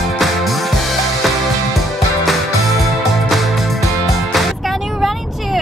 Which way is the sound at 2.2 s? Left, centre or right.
Centre.